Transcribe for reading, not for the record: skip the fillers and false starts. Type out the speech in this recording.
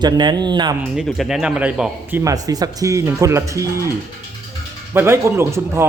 จะแนะนำนี่ดูจะแนะนำอะไรบอกพี่มาซีสักที่หนึ่งคนละที่ ไปไว้กรมหลวงชุมพร